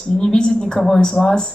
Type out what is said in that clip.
И не видеть никого из вас.